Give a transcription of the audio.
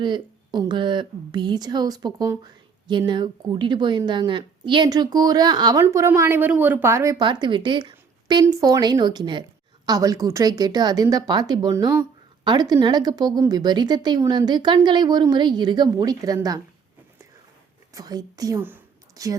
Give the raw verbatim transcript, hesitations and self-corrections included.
உங்கள் beach house பக்கம் என்னை கூட்டிட்டு போயிருந்தாங்க என்று கூற அவன் புறம் அனைவரும் ஒரு பார்வை பார்த்துவிட்டு பின் போனை நோக்கினர். அவள் கூற்றை கேட்டு அதிர்ந்த பார்த்திபொன்னோ அடுத்து நடக்கப் போகும் விபரீதத்தை உணர்ந்து கண்களை ஒரு முறை இறுக மூடி திறந்தான். வைத்தியம்.